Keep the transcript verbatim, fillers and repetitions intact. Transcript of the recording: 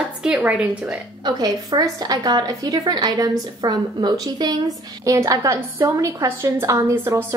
Let's get right into it. Okay, first I got a few different items from Mochithings, and I've gotten so many questions on these little